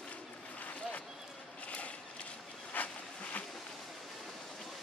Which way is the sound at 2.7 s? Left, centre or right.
Left.